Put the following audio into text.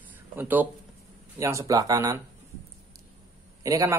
Untuk yang sebelah kanan ini kan.